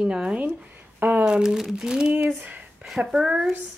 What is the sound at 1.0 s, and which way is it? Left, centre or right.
Speech, right.